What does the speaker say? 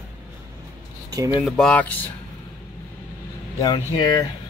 Came in the box down here.